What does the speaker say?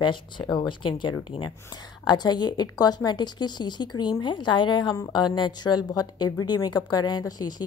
Best skin care routine है। अच्छा, ये it cosmetics की सीसी क्रीम है। ज़ाहिर है हम नेचुरल बहुत एवरीडे मेकअप कर रहे हैं तो सीसी।